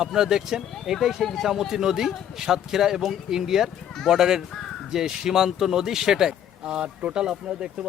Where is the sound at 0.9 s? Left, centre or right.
Centre.